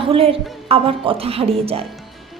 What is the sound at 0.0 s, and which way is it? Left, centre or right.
A woman's voice, centre.